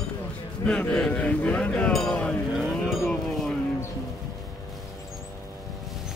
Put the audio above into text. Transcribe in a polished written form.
སྨོན་པའི་དོན་ཀུན་བདེ་བླག་མྱུར་འགྲུབ་པར་ཤོག།